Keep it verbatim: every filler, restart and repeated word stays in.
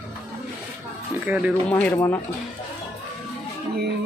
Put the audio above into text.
Ini kayak di rumah ya mana. Ini.